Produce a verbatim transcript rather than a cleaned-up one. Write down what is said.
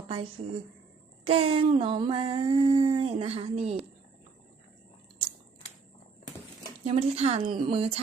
ไปคือ แกงหน่อไม้ นะคะ นี่ ยังไม่ได้ทานมื้อเช้า